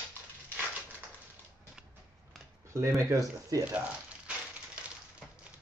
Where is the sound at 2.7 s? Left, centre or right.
Right.